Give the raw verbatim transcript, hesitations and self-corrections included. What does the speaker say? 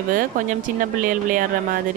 கொஞ்சம் சின்ன பிள்ளைகள் விளையாடுற மாதிரி.